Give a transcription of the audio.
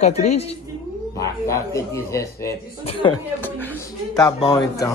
Fica triste? Macaco é 17. Tá bom, então.